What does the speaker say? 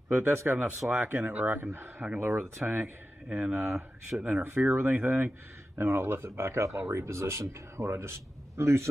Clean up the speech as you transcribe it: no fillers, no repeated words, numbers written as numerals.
But that's got enough slack in it where I can lower the tank and shouldn't interfere with anything. And when I lift it back up, I'll reposition what I just loosened.